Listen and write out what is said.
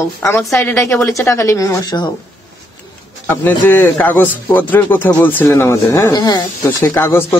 আমার সাইডে ডেকে বলেছে টাকা নিয়ে মীমাংসা হও। আপনি যে কাগজপত্রের কথা বলছিলেন আমাদের, হ্যাঁ, তো সেই কাগজপত্র।